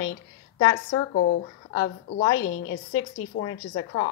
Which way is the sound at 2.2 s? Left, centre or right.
Centre.